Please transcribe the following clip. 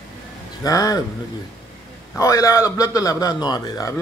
Claro, no, oye, lava los platos, la verdad, no, a ver, habla.